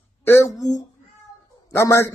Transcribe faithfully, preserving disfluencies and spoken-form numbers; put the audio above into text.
Ewu. Na my.